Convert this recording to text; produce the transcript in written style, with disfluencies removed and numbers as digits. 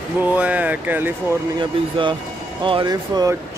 वो है California pizza, Arif.